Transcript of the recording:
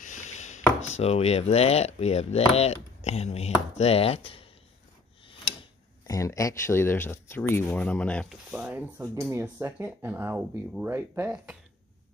So we have that, we have that, and we have that. And actually there's a 3 one I'm going to have to find. So give me a second and I will be right back.